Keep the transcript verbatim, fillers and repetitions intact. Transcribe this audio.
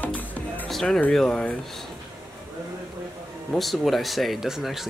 I'm starting to realize most of what I say doesn't actually